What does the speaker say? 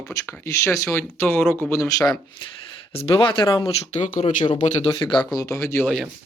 І ще сьогодні того року будемо ще збивати рамочок, то, коротше, роботи дофіга коло того діла є.